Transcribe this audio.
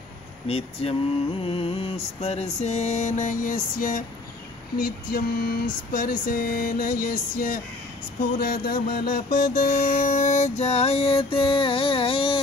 नित्यं स्पर्शेन यस्य, नित्यं स्पर्शेन यस्य स्फुरदमलपद जायते।